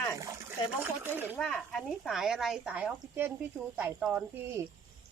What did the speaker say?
แต่บางคนจะเห็นว่าอันนี้สายอะไรสายออกซิเจนพี่ชูใส่ตอนที่